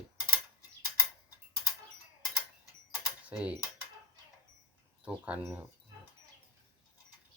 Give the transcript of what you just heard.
ใส่ ตัวขันครับ